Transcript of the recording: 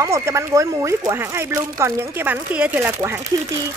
Có một cái bánh gối múi của hãng iBloom, còn những cái bánh kia thì là của hãng Cutie.